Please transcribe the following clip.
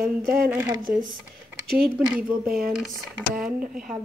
And then I have this jade medieval bands. Then I have